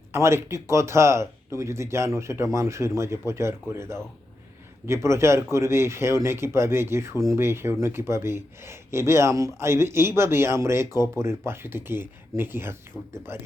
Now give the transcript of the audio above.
আমার একটি কথা তুমি যদি জানো, সেটা মানুষের মাঝে প্রচার করে দাও। যে প্রচার করবে সেও নেকি পাবে, যে শুনবে সেও নেকি পাবে। এইভাবেই আমরা একে অপরের পাশে থেকে নেকি হাসিল করতে পারি।